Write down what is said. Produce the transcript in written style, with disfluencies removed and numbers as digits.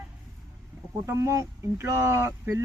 ఒక కుటుంబం ఇంట్లో పెళ్ళి.